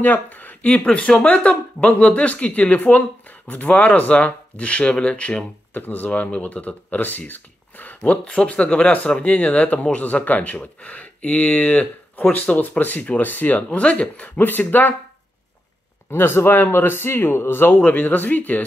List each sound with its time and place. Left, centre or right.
0.0 s speech: left
0.6 s speech: left
5.7 s speech: left
8.1 s speech: left
13.7 s speech: left
14.4 s speech: left
16.1 s speech: left
17.7 s speech: left